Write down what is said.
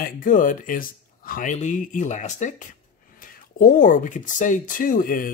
That good is highly elastic. Or we could say too is